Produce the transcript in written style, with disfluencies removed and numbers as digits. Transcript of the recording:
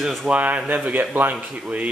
Reasons why I never get blanket weed.